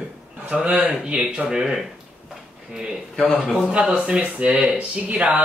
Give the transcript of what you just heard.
저는 이 lecture를 그 태어나면서 콘타도 스미스의 식이랑.